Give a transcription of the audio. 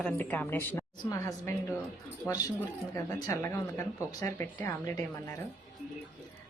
అండి కాంబినేషన్. మా హస్బెండ్ వర్షం కురుతుంది కదా, చల్లగా ఉంది కదా, పప్పుచారు పెట్టి ఆమ్లెట్ వేయమన్నారు.